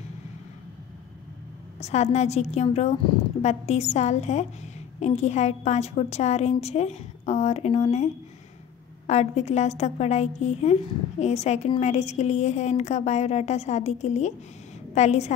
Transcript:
साधना जी की उम्र 32 साल है। इनकी height 5 foot 4 inch है और इन्होंने 8वीं क्लास तक पढ़ाई की है। ये सेकंड मैरिज के लिए है इनका बायोडाटा शादी के लिए। पहली।